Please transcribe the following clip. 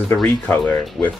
The recolor with